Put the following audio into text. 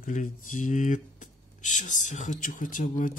Выглядит. Сейчас я хочу хотя бы один.